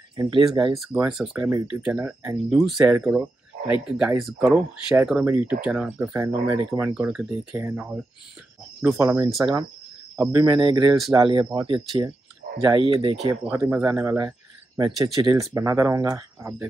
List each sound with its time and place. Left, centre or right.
0.1 s speech: centre
0.9 s speech: centre